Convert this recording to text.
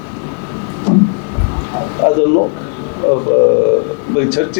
ಅದನ್ನು ಚರ್ಚೆ.